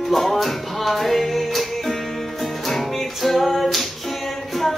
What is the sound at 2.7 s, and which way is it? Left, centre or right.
Music, centre.